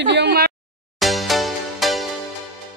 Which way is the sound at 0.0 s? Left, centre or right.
Right.